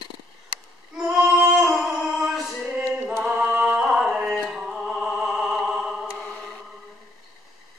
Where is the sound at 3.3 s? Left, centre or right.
Centre.